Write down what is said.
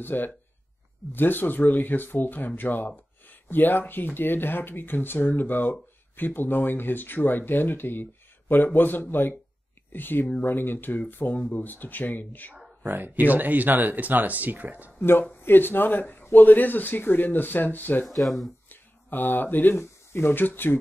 That this was really his full-time job. Yeah, he did have to be concerned about people knowing his true identity, but it wasn't like him running into phone booths to change. Right. It's not a secret. No, it's not a... Well, it is a secret in the sense that they didn't, just to